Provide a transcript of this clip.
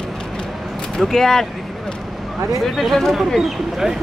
Look यार। अरे।